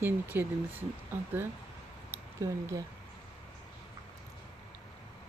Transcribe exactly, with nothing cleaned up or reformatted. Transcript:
Yeni kedimizin adı Gölge.